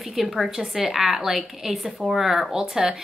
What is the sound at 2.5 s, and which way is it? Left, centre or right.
Speech, centre.